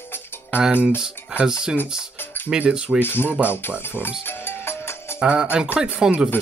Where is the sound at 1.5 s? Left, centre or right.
Centre.